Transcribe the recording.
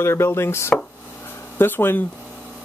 Their buildings. This one.